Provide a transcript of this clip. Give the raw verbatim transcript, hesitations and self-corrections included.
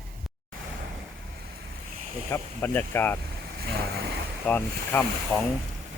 นี่ครับบรรยากาศ อาตอนค่ำของ